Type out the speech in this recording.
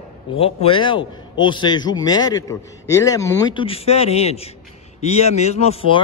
O Rockwell, ou seja, o Meritor, ele é muito diferente. E a mesma forma.